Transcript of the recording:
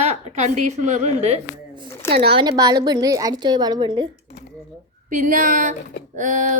Conditioner ഉണ്ട്. കണ്ടോ, അവന്റെ ബൾബുണ്ട്, അടിച്ചുപോയ ബൾബുണ്ട്. പിന്നെ.